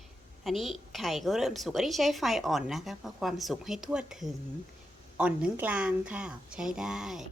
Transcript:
อันนี้ไข่ก็เริ่มสุก อันนี้ใช้ไฟอ่อนนะคะเพื่อความสุกให้ทั่วถึง อ่อนถึงกลางค่ะ ใช้ได้